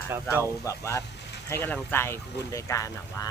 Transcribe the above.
ครับ เราแบบว่าให้กำลังใจคุณบุญโดยการแบบว่า